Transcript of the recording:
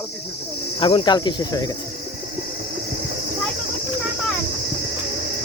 আগুন কালকে শেষ হয়ে গেছে।